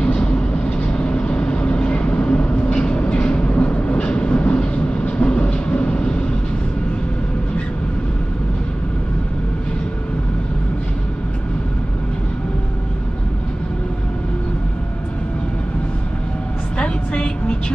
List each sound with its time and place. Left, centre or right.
0.0 s vehicle: left
16.7 s vehicle: left